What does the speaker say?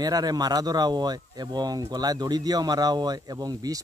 মেয়েরারে মারা ধরা হয় এবং গলায় দড়ি দিয়েও মারা হয় এবং বিষ।